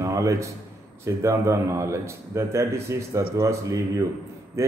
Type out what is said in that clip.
Knowledge, Siddhanta knowledge, the 36 tattvas leave you. They